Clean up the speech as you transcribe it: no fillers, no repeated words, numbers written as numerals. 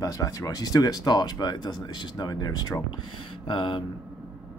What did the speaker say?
Basmati rice. You still get starch, but it doesn't. It's just nowhere near as strong.